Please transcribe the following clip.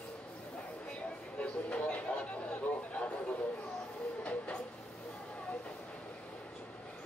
次は愛宕、愛宕です。